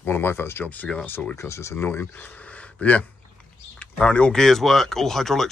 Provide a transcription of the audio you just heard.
One of my first jobs to get that sorted because it's annoying. But yeah, apparently all gears work, all hydraulics